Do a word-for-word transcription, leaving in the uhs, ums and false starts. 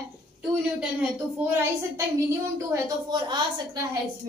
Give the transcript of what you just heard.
To Newton है तो four आ ही सकता है, मिनिमम टू है तो फोर आ सकता है इसमें।